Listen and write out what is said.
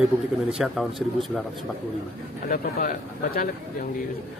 Republik Indonesia tahun 1945. Ada berapa bacaleg yang di?